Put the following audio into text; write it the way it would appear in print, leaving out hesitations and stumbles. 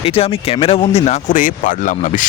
এটা আমি ক্যামেরাবন্দি না করে পারলাম না।